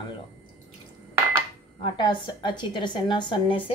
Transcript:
लो। आटा अच्छी तरह से न सनने से।